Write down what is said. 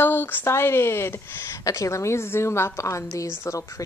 So excited. Okay, let me zoom up on these little pretty.